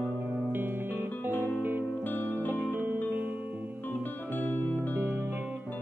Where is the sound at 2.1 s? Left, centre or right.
Left.